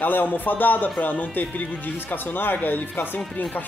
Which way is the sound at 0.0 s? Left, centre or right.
Left.